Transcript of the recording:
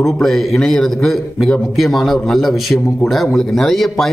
குரூப்பில் இணையிறதுக்கு மிக முக்கியமான ஒரு நல்ல விஷயமும் கூட. உங்களுக்கு நிறைய பயன்.